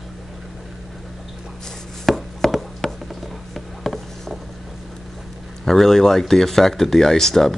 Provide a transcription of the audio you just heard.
I really like the effect that the Icedub